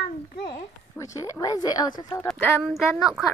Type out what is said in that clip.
This. Which is it? Where is it? Oh, just hold on. They're not quite.